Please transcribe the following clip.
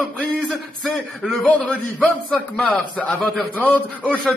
Surprise, c'est le vendredi 25 mars à 20h30 au Château.